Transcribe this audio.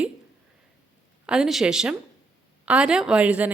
അതിനുശേഷം അര വഴുതന.